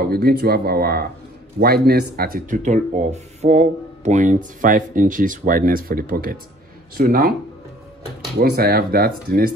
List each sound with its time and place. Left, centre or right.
0.1 s speech: right
8.4 s speech: right